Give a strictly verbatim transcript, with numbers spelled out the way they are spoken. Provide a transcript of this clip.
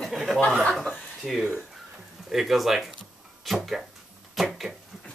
One, two. It goes like, chicka, chicka.